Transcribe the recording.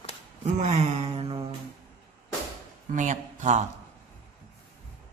Mà nó nẹt thật.